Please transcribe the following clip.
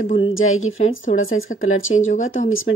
भुन जाएगी फ्रेंड्स, थोड़ा सा इसका कलर चेंज होगा तो हम इसमें